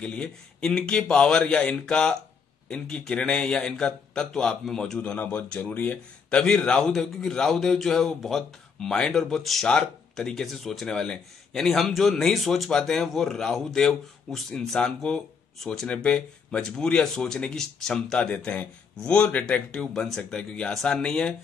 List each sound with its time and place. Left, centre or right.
0.0 s speech: centre
4.9 s speech: centre
15.9 s speech: centre